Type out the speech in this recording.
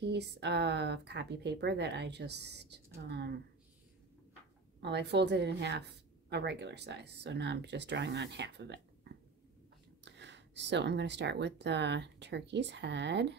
Piece of copy paper that I just, well, I folded it in half a regular size. So now I'm just drawing on half of it. So I'm going to start with the turkey's head.